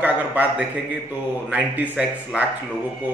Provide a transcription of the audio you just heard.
अगर बात देखेंगे तो 96 लाख लोगों को।